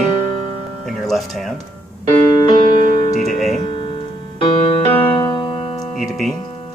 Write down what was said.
In your left hand, D to A, E to B.